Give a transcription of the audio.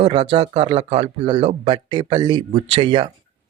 రజాకార్ల కాల్పులలో బట్టేపల్లి Buchaiah.